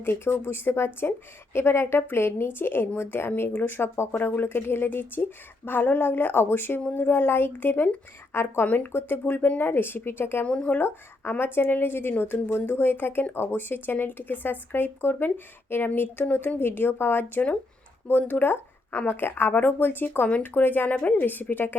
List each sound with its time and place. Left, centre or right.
0.0 s speech: left
8.6 s speech: left
8.9 s speech: left
10.4 s speech: left